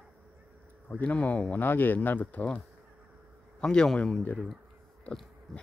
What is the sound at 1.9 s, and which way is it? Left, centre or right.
Speech, left.